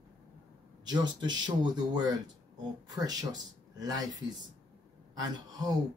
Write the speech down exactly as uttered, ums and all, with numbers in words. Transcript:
Just to show the world how precious life is and how